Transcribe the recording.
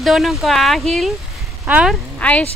दोनों को आहिल और आयशा।